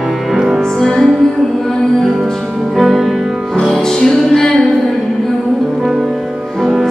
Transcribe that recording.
'Cause I knew I loved you then, but you'd never know.